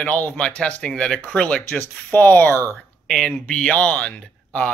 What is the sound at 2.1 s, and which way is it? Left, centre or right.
Speech, left.